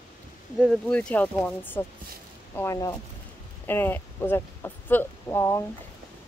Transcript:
They're the blue-tailed ones, that's all I know. And it was like a foot long.